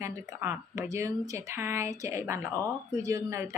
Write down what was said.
មែនឬក៏អត់បើយើងចេះថែចេះអីបានល្អគឺយើងនៅ។